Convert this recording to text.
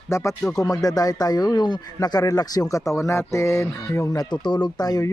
Dapat kung magda-diet tayo, yung nakarelax yung katawan natin, yung natutulog tayo.